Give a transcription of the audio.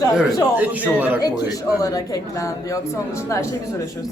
oldu Evet, ek iş diyelim. olarak o Ek iş eklendi. olarak eklendi. Yoksa onun dışında her şeyi biz uğraşıyoruz.